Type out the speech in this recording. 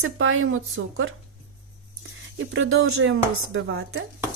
Всипаємо цукор і продовжуємо взбивати.